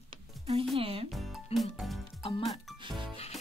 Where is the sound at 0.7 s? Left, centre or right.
Right.